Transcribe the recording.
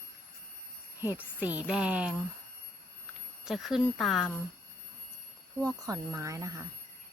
เห็ดสีแดง จะขึ้นตามพวกขอนไม้นะคะ